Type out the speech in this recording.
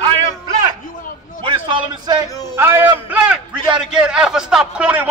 I am black. What did Solomon say? I am black. Read that again. Alpha, stop quoting.